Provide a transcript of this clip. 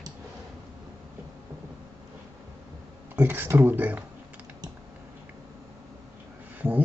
Extrude.